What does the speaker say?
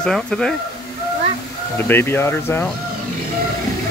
Out today? What? The baby otters out?